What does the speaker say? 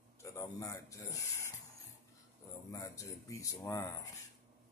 That I'm not just beats and rhymes.